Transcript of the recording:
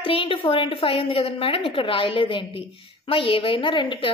3 into 4 into 5 ఉంది కదండి madam, ఇక్కడ రాయలేదేంటి? మా ఏవైనా రెండు.